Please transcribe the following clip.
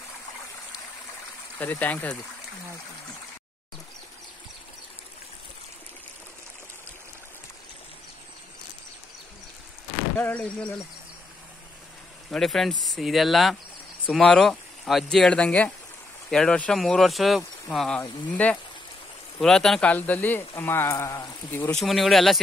ಸರಿ, thanks ಅಜ್ಜಿ. ನೋಡಿ ಫ್ರೆಂಡ್ಸ್, ಇದೆಲ್ಲ ಸುಮಾರು ಅಜ್ಜಿ ಹೇಳ್ದಂಗೆ 2 ವರ್ಷ 3 ವರ್ಷ ಹಿಂದೆ ಪುರಾತನ ಕಾಲದಲ್ಲಿ ಋಷಿಮುನಿಗಳು ಎಲ್ಲ.